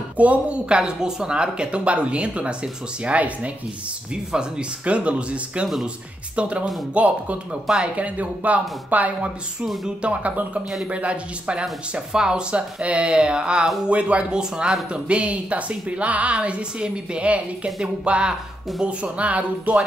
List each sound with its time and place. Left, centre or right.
0.2 s speech: right
0.7 s a woman's voice: right
4.1 s a woman's voice: right
4.8 s a woman's voice: right
12.1 s a woman's voice: centre
14.3 s a woman's voice: centre
14.9 s a woman's voice: right